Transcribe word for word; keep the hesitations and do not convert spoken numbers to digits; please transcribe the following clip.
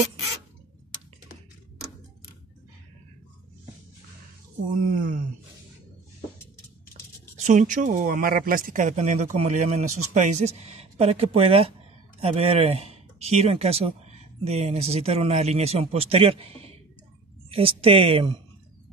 Un suncho o amarra plástica, dependiendo cómo le llamen en sus países, para que pueda haber giro en caso de necesitar una alineación posterior. Este